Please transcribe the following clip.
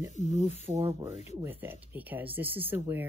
Move forward with it, because this is the where.